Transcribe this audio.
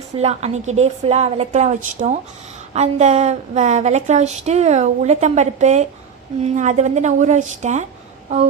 ஃபுல்லாக அன்றைக்கி டே ஃபுல்லாக விளக்கெலாம் வச்சிட்டோம். அந்த விளக்கெலாம் வச்சுட்டு உளுத்தம்பருப்பு அதை வந்து நான் ஊற வச்சிட்டேன்.